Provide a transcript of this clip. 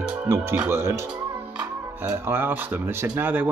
Naughty word. I asked them and they said no, they